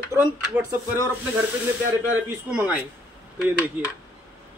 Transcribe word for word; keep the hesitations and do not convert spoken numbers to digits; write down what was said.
तुरंत व्हाट्सअप करें और अपने घर पे इतने प्यारे प्यारे पीस को मंगाएं। तो ये देखिए।